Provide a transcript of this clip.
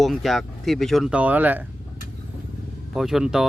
วงจากที่ไปชนตอนั่นแหละ พอชนตอ